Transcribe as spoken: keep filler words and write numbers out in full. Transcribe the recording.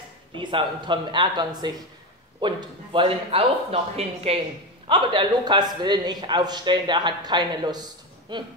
Lisa und Tom ärgern sich und wollen auch noch hingehen. Aber der Lukas will nicht aufstehen, der hat keine Lust. Hm.